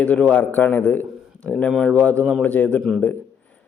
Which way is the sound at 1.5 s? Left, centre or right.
Centre.